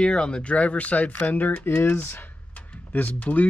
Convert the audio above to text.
Here on the driver's side fender is this blue